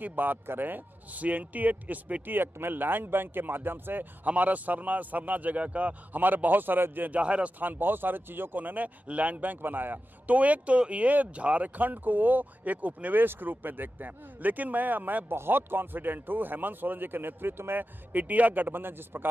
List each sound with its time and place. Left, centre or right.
0.0 s speech: right
2.2 s speech: right
7.2 s speech: right
7.6 s speech: right
15.3 s speech: right